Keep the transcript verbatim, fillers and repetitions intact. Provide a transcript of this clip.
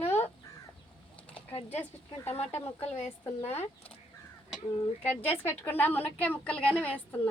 Cut చేసి పెట్టుకున్న టమాటా ముక్కలు వేస్తున్నా. కట్ చేసి పెట్టుకున్న మునక్కాయ ముక్కలు కానీ వేస్తున్నా.